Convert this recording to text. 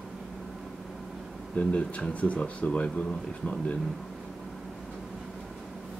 Then the chances of survival, if not, then.